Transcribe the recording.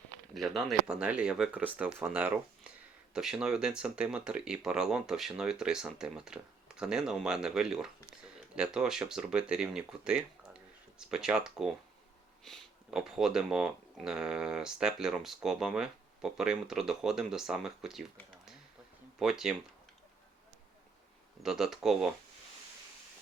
Для даної панелі я використав фанеру товщиною 1 см і поролон товщиною 3 см. Тканина у мене велюр. Для того, щоб зробити рівні кути, спочатку обходимо степлером скобами по периметру, доходимо до самих кутів. Потім додатково.